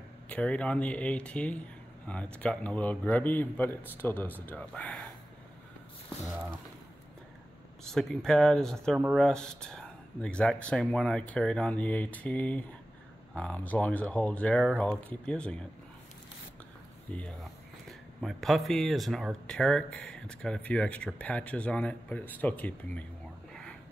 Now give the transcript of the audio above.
Carried on the AT. It's gotten a little grubby, but it still does the job. Sleeping pad is a Thermarest, the exact same one I carried on the AT. As long as it holds air, I'll keep using it. My puffy is an Arc'teryx. It's got a few extra patches on it, but it's still keeping me warm.